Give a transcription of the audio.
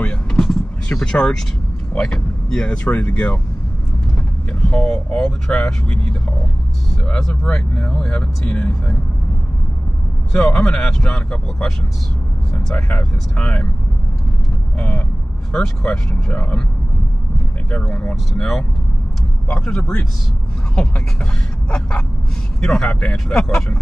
Oh yeah. Supercharged. Like it. Yeah, it's ready to go. Can haul all the trash we need to haul. So as of right now, we haven't seen anything. So I'm going to ask John a couple of questions since I have his time. First question, John. I think everyone wants to know. Boxers or briefs? Oh my God. You don't have to answer that question.